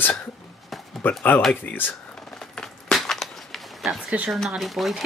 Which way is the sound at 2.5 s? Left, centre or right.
Centre.